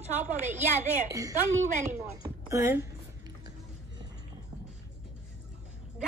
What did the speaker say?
Top of it. Yeah, there. Don't move anymore. Okay.